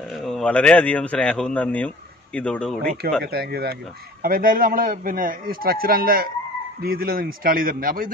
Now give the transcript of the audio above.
വളരെയധികം സ്നേഹവും നന്ദിയും ഇതോടുകൂടി. Okay, thank you, thank you. അപ്പോൾ എന്തായാലും നമ്മൾ പിന്നെ ഈ സ്ട്രക്ചർ നല്ല രീതിയിലൊന്ന് ഇൻസ്റ്റാൾ ചെയ്തിട്ടുണ്ട്. അപ്പോൾ ഇത്.